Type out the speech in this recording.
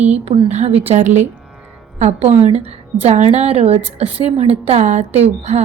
पुन्हा विचारले, आपण जाणारच असे म्हणता तेव्हा.